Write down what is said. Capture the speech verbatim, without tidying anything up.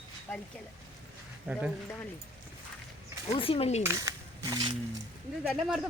பறிக்கல. இந்த மல்லி, ஊசி மல்லி இது. ம். இந்த தென்னை மரத்தை.